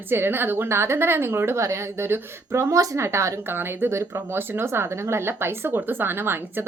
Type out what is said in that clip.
തരാണ്. അതുകൊണ്ട് ആദ്യം തന്നെ ഞാൻ നിങ്ങളോട് പറയാം, ഇതൊരു പ്രൊമോഷനായിട്ട് ആരും കാണരുത്. ഇതൊരു പ്രൊമോഷനോ സാധനങ്ങളല്ല, പൈസ കൊടുത്ത് സാധനം വാങ്ങിച്ചതാണ്.